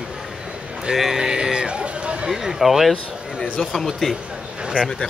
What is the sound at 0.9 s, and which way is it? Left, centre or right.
Speech, centre.